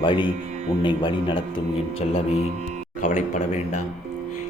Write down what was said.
வழி உன்னை வழி நடத்தும் என் செல்லமே. கவலைப்பட வேண்டாம்.